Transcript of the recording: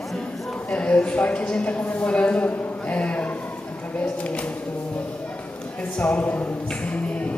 Só que a gente está comemorando através do pessoal do Cine.